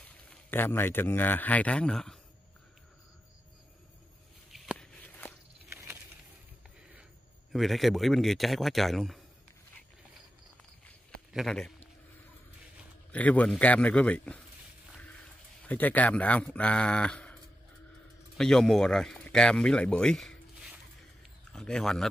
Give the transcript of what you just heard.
Cam này chừng 2 tháng nữa. Quý vị thấy cây bưởi bên kia trái quá trời luôn. Rất là đẹp. Cái vườn cam này quý vị. Thấy trái cam đã không? Nó vô mùa rồi, cam với lại bưởi. Cái hoành nó.